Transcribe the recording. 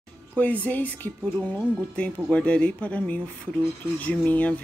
Pois eis que por um longo tempo guardarei para mim o fruto de minha